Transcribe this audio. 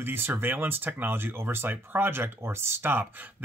The Surveillance Technology Oversight Project, or STOP.